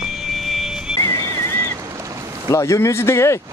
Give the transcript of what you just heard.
ल यो म्युजिक देखे है।